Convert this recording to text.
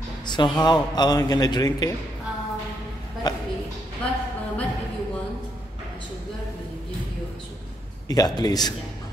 So how are we gonna drink it? But if you want sugar, we give you a sugar. Yeah, please. Yeah.